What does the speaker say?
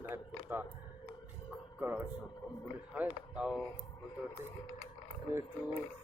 না কুর্তা করা সম্ভব মনে হয়, তাও বলতে পারছি। আমি একটু।